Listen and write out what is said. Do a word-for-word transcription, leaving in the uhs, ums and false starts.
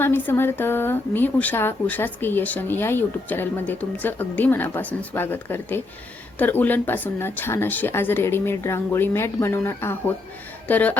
स्वामी समर्थ. मी Usha, उषाच creation या YouTube चॅनलमध्ये तुमचं अगदी मनापासून स्वागत करते. तर उलनपासून ना छान अशी आज रेडीमेड रांगोळी मॅट बनवणार आहोत. तर.